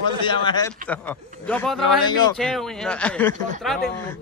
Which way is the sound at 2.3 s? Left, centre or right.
Centre.